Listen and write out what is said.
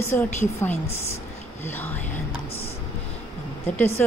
Desert he finds lions. In the desert.